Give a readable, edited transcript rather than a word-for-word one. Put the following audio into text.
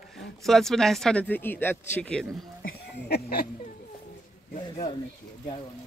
So that's when I started to eat that chicken.